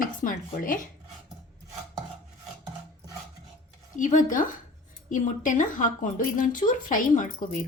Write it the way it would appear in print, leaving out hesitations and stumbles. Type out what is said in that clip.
Mix ಮಾಡ್ಕೊಳ್ಳಿ. ಇವಾಗ ಈ ಮೊಟ್ಟೆನ ಹಾಕ್ಕೊಂಡು ಇದನ್ನೊಂಚೂರು ಫ್ರೈ ಮಾಡ್ಕೋಬೇಕು.